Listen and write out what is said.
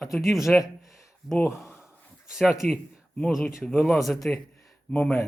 А тоді вже, бо всякі можуть вилазити моменти.